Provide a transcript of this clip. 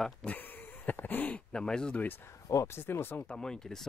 Ainda mais os dois. Ó, pra vocês terem noção do tamanho que eles são.